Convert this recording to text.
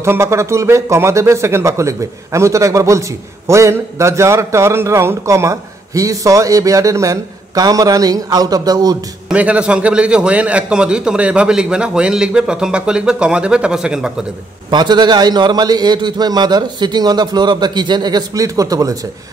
প্রথম বাক্যটা তুলবে, কমা দেবে, সেকেন্ড বাক্য লিখবে। আমি উত্তরটা একবার বলছি। When the Tsar turned round, comma, he saw a bearded man come running out of the wood. আমি এখানে সংক্ষেপে লিখেছি হোয়েন 1, 2, তোমরা এভাবে লিখবে না, হোয়েন লিখবে, প্রথম বাক্য লিখবে, কমা দেবে, তারপর সেকেন্ড বাক্য দেবে। পাঁচে জায়গায় I normally ate with my mother sitting on the floor of the kitchen, একে স্প্লিট করতে বলেছে।